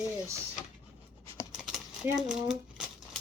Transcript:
Yes. Yan oh.